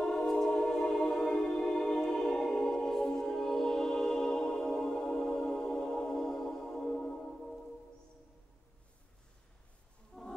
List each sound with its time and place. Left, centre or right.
0.0 s music: centre